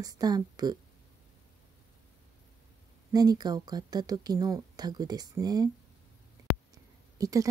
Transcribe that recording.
スタンプ。何かを買った時のタグですね。いただ